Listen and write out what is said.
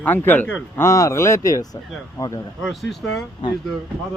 Uncle. Uncle. Ah, relatives. Yeah. Okay. Her sister is the mother.